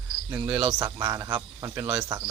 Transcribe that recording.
หนึ่งเลยเราสักมานะครับ มันเป็นรอยสัก